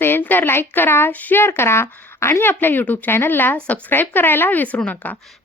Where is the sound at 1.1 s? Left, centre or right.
Left.